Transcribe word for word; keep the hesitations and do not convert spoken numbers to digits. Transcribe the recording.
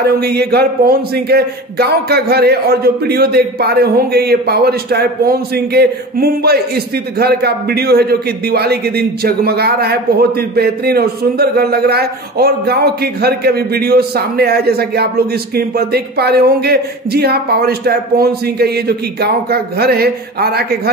रहे होंगे ये घर पवन सिंह के गांव का घर है और जो वीडियो देख पा रहे होंगे ये पावर स्टार पवन सिंह के मुंबई स्थित घर का वीडियो है जो कि दिवाली के दिन जगमगा रहा है। बहुत ही बेहतरीन और सुंदर घर लग रहा है और गांव के घर के भी वीडियो सामने आया जैसा कि आप लोग स्क्रीन पर देख पा रहे होंगे। जी हाँ, पावर स्टार पवन सिंह का ये जो कि गांव का घर है, आरा के घर।